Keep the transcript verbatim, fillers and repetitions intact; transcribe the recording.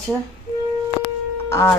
আর।